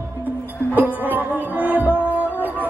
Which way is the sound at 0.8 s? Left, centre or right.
Right.